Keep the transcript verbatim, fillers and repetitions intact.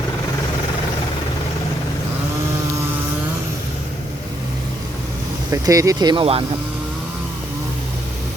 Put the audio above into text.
ไปเทที่เทเมื่อวานครับ